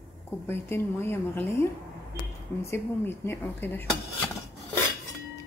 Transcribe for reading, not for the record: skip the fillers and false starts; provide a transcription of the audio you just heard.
كوبايتين مية مغلية ونسيبهم يتنقعوا كده شوية.